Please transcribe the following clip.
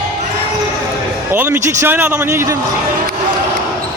Oğlum iki kişi aynı adama niye gidiyorsun?